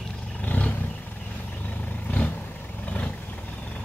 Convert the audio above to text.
(no speech)